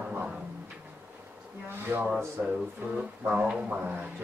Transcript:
Lòng. Do sự phước báo mà.